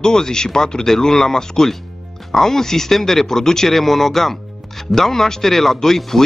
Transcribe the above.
24 de luni la masculi. Au un sistem de reproducere monogam. Dau naștere la doi pui.